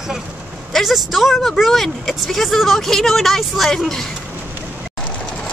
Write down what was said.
There's a storm a-brewing! It's because of the volcano in Iceland!